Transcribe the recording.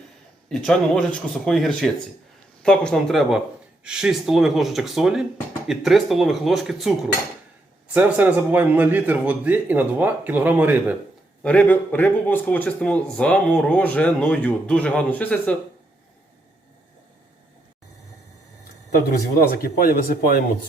І чайну ложечку сухої гірчиці. Також нам треба 6 столових ложечок солі і 3 столових ложки цукру. Це все не забуваємо на літр води і на 2 кг риби. Рибу обов'язково чистимо замороженою. Дуже гарно чиститься. Так, друзі, вода закипає, висипаємо.